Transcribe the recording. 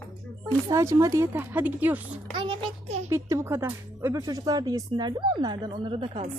Nisa'cığım hadi yeter. Hadi gidiyoruz. Anne bitti. Bitti bu kadar. Öbür çocuklar da yesinler değil mi onlardan? Onlara da kalsın.